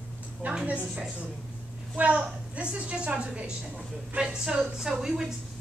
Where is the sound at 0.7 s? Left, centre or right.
Right.